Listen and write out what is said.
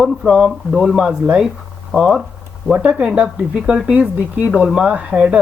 From Dolma's life, or what a kind of difficulties Dicky Dolma had.